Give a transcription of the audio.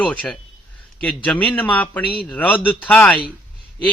છે કે જમીન માપણી રદ થાય. એ.